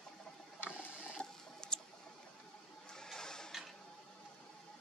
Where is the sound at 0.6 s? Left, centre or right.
Left.